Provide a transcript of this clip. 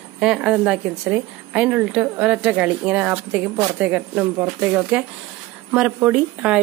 അതെന്താക്കിയെന്ന് വെച്ചാൽ അതിന്റെ ഉള്ളിട്ട് ഒരൊറ്റ കളി ഇങ്ങനെ അപ്പത്തേക്കും പുറത്തേക്കൊക്കെ മരപ്പൊടി.